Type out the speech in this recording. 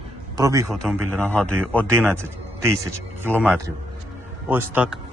Пробіг автомобіля, нагадую, 11 тисяч кілометрів. Ось так.